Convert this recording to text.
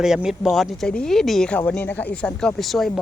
กัลยาณมิตรบอสนี่ใจดีดีค่ะวันนี้นะคะอีซันก็ไปช่วยบ